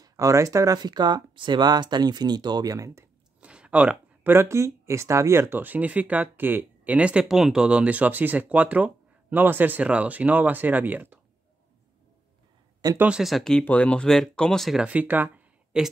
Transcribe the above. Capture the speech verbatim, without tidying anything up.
Ahora, esta gráfica se va hasta el infinito, obviamente. Ahora, pero aquí está abierto, significa que en este punto donde su abscisa es cuatro, no va a ser cerrado, sino va a ser abierto. Entonces aquí podemos ver cómo se grafica.